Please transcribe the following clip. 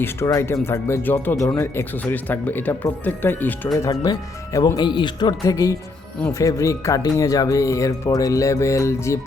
Store item থাকবে, যত ধরনের অ্যাক্সেসরিজ থাকবে, এটা প্রত্যেকটা স্টোরে থাকবে। এবং এই স্টোর থেকেই ফেব্রিক কাটিংয়ে যাবে, এরপরে লেবেল, জিপ।